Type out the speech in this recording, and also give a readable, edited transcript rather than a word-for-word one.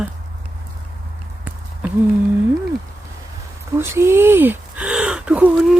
ดูสิ ทุกคน